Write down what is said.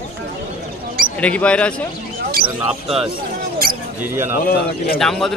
এটা কি পায়রা আছে? এটা নাপ্তা আছে, জিরিয়া নাপ্তা। এর দাম কত?